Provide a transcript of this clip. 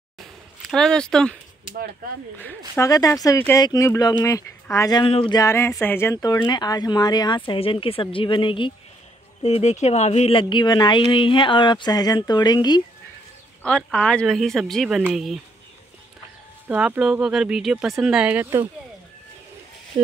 Hello दोस्तों, स्वागत है आप सभी का एक न्यू ब्लॉग में। आज हम लोग जा रहे हैं सहजन तोड़ने। आज हमारे यहाँ सहजन की सब्जी बनेगी। तो ये देखिए भाभी लग्गी बनाई हुई है और अब सहजन तोड़ेंगी और आज वही सब्जी बनेगी। तो आप लोगों को अगर वीडियो पसंद आएगा तो।